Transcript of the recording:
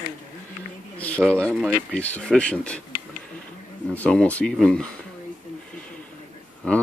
So that might be sufficient. It's almost even.